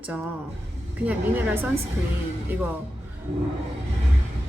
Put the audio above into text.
그냥 미네랄 sunscreen 이거.